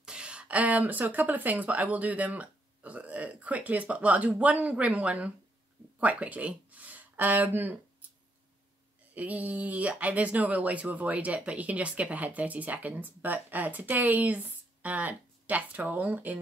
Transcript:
So a couple of things, but I will do them quickly as possible. Well, I'll do one grim one quite quickly. Yeah, there's no real way to avoid it, but you can just skip ahead 30 seconds. But today's death toll in